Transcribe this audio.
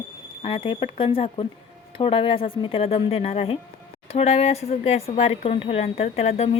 आणि आता हे पटकन झाकून थोडा वेळ असाच मी त्याला दम देणार आहे. थोडा वेळ असंच गॅस बारीक करून ठेवल्यानंतर त्याला दमही.